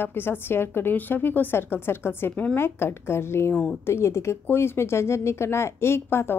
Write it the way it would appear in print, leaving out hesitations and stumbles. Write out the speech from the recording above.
आपके साथ शेयर कर रही हूँ। सभी को circle circle shape में मैं कट कर रही हूँ। तो ये देखिए, कोई इसमें झंझट नहीं करना है। एक बात।